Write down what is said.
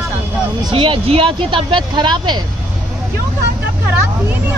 जिया की तबीयत खराब है। क्यों कब खराब थी नहीं?